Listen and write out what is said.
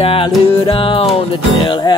Childhood on the jailhouse.